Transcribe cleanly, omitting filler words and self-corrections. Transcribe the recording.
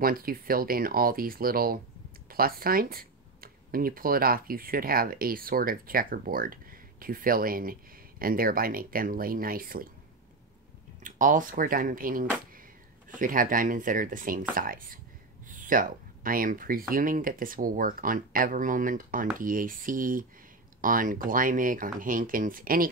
Once you've filled in all these little plus signs, when you pull it off, you should have a sort of checkerboard to fill in and thereby make them lay nicely. All square diamond paintings should have diamonds that are the same size. So I am presuming that this will work on Evermoment, on DAC, on Glymig, on Hankins, any